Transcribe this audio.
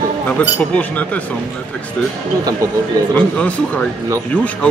Nawet pobożne te są teksty. No tam pobożne. No, słuchaj, No. Już.